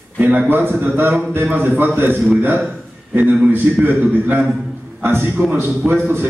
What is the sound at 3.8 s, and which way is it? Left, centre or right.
A man's voice, right.